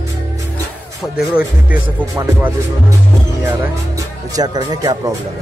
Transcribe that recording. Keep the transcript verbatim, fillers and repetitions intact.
देख रहे हो इतनी तेज़ से फूक मारने के बाद इसमें स्मोक नहीं आ रहा है, तो चेक करेंगे क्या प्रॉब्लम है।